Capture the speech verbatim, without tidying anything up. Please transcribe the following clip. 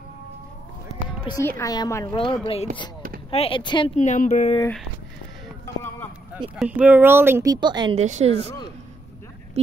Proceed. I am on rollerblades. All right, attempt number. We're rolling, people, and this is.